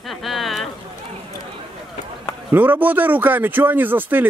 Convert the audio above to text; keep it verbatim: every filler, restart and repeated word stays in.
Ну работай руками, чего они застыли?